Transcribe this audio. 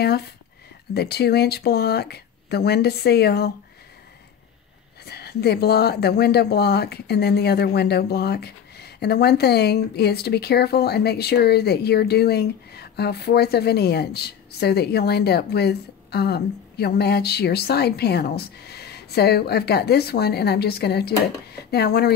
The 2-inch block, the windowsill, the block, the window block, and then the other window block. And the one thing is to be careful and make sure that you're doing a fourth of an inch so that you'll end up with, you'll match your side panels. So I've got this one, and I'm just going to do it. Now I want to